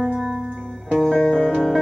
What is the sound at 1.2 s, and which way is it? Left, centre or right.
Music, centre.